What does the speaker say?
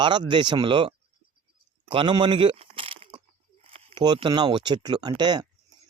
భారతదేశంలో కనుమరుగు పోతున్న ఒక చెట్లు అంటే.